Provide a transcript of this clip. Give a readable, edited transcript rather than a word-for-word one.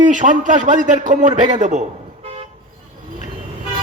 সন্ত্রাসবাদীদের কোমর ভেঙে দেব।